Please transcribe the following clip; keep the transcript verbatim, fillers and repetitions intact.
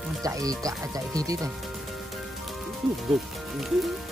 Nó chạy cả chạy thịt đi này. Gục.